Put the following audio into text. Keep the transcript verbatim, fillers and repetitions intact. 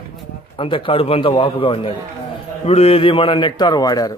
అంత కడుపు అంతా వాపుగా ఉండేది. ఇప్పుడు ఇది మన నెక్టార్ వాడారు.